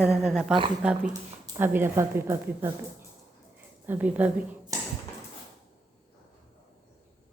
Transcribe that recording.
Papi Papi Papi Papi Papi Papi Papi Papi.